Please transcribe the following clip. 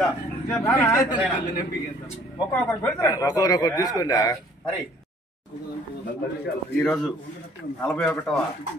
ఒక్కొక్కరు తీసుకోండి. ఈరోజు 41వ.